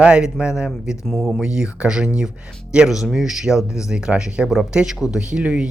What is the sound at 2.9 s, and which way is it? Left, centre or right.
Speech, centre.